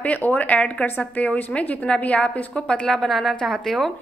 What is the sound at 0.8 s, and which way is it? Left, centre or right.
A woman's voice, left.